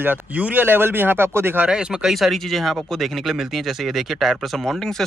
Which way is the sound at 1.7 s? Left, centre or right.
Centre.